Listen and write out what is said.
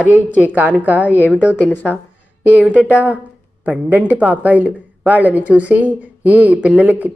ఇచ్చే కానుక ఏమిటో తెలుసా? ఏమిటట? పండంటి పాపాయిలు. వాళ్ళని చూసి ఈ పిల్లలకి.